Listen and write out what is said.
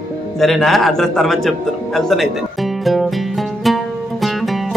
సరేనా? అడ్రస్ తర్వాత చెప్తాను, వెళ్తానైతే.